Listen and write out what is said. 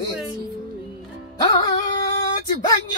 Ah, Tibanyo.